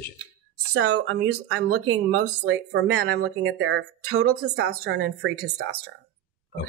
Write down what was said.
So I'm looking mostly for men, I'm looking at their total testosterone and free testosterone.